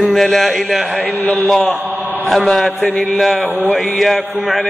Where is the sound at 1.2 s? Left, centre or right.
Left.